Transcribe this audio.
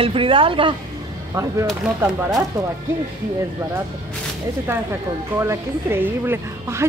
El Fridalga. Ay, pero no tan barato. Aquí sí es barato. Este está hasta con cola. Qué increíble. Ay,